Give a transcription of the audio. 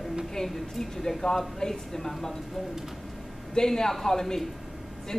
And became the teacher that God placed in my mother's womb. They now calling me. They